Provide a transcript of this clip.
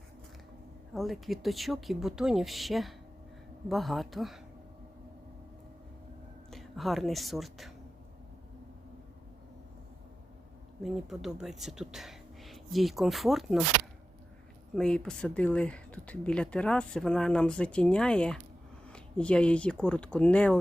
Але квіточок і бутонів ще багато. Гарний сорт. Мені подобається тут, їй комфортно. Ми її посадили тут біля тераси, вона нам затіняє. Я її коротко не